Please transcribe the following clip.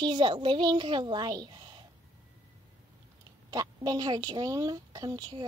She's living her life. That's been her dream come true.